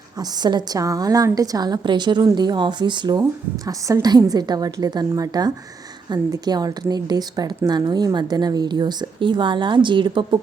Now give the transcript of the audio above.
అస్సలు చాలా అంటే చాలా ప్రెషర్ ఉంది ఆఫీస్లో, అస్సలు టైం సెట్ అవ్వట్లేదు అనమాట. అందుకే ఆల్టర్నేట్ డేస్ పెడుతున్నాను ఈ మధ్యన వీడియోస్. ఇవాళ జీడిపప్పు.